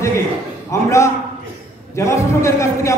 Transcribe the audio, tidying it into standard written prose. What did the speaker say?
থেকে আমরা জেলা শাসকের কাছ থেকে।